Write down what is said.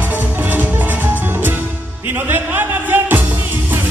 Vino de la nación.